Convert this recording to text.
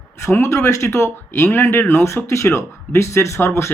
সমুদ্রবেষ্টিত ইংল্যান্ডের নৌশক্তি ছিল বিশ্বের সর্বশ্রেষ্ঠ।